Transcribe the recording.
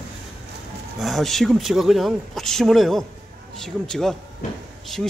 아, 시금치가 그냥 푸짐하네요. 시금치가.